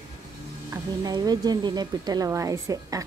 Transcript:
అవి నైవేద్యం తినే పిట్టల వాయిసే.